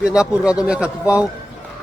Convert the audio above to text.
Napór Radomiaka trwał.